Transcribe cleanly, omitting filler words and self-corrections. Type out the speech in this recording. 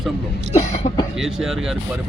రాష్ట్రంలో కేసీఆర్ గారి.